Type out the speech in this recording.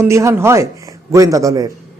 সন্দিহান হয় গোয়েন্দা দলের।